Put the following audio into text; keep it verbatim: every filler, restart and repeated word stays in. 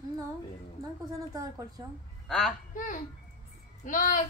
No, pero... no, que usted no estaba el colchón. Ah. Hmm. No,